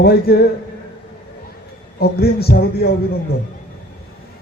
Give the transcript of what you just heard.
সবাইকে অগ্রিম শারদীয় অভিনন্দন।